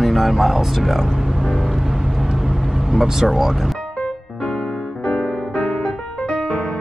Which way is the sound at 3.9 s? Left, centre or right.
Left.